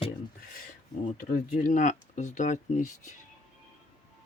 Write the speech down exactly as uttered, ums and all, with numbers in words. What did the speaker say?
От, роздільна здатність.